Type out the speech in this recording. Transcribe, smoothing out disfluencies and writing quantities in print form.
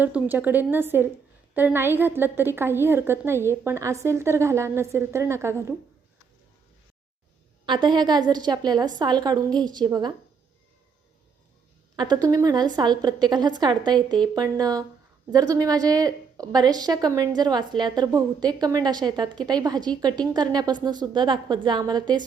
जर तुमच्याकडे नसेल तर नाही घातलं तरी काही हरकत नाही आहे, पण असेल तर घाला, नसेल तर नका घालू. आता ह्या गाजरची आपल्याला साल काढून घ्यायची आहे बघा. आता तुम्ही म्हणाल साल प्रत्येकालाच काढता येते, पण जर तुम्ही माझे बऱ्याचशा कमेंट जर वाचल्या तर बहुतेक कमेंट अशा येतात की ताई भाजी कटिंग करण्यापासून सुद्धा दाखवत जा आम्हाला, ते.